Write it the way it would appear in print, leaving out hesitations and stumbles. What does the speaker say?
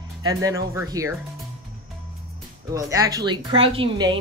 And then over here, well, actually, Crouchy may